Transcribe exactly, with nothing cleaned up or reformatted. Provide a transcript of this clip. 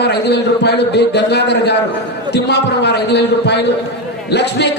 ఐదు వేల రూపాయలు, బి గంగాధర్ గారు తిమ్మాపురం వారు ఐదు వేల రూపాయలు, లక్ష్మీ.